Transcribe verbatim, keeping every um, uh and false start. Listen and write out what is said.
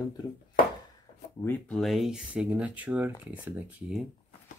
Replay Signature, que é esse daqui.